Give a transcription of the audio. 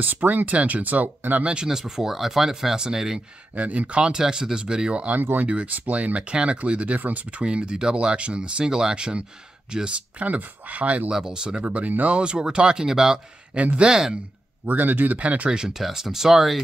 Spring tension. So, and I've mentioned this before, I find it fascinating. And in context of this video, I'm going to explain mechanically the difference between the double action and the single action, just kind of high level so that everybody knows what we're talking about. And then we're going to do the penetration test. I'm sorry.